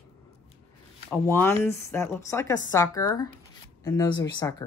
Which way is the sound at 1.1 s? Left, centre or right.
Centre.